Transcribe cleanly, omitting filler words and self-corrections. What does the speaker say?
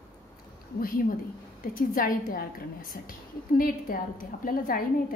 वहीमध्ये त्याची जाळी तयार करण्यासाठी एक नेट तयार होते. आपल्याला जाळी नाही.